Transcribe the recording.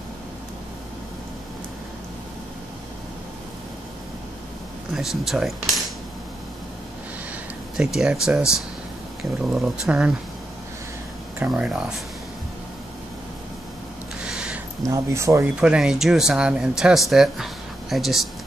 Nice and tight. Take the excess, give it a little turn, come right off. Now before you put any juice on and test it, I just